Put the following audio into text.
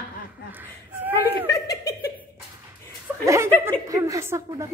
Sekali-kali. Cepet panas aku udah.